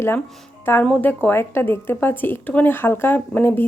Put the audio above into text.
তার মধ্যে কয়েকটা দেখতে পাচ্ছি একটুখানি হালকা মানে।